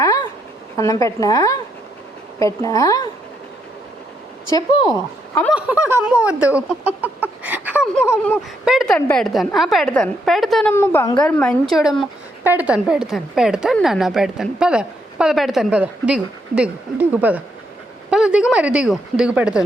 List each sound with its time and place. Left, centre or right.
0.8 s a woman's voice: centre
5.5 s speech: centre
8.0 s a woman's voice: centre